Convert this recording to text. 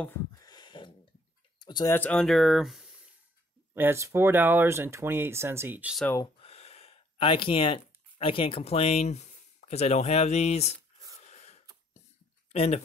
So that's $4.28 each. So I can't complain because I don't have these. And the